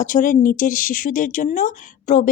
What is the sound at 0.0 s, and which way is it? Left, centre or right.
Speech, left.